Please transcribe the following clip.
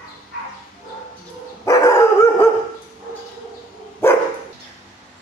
(no speech)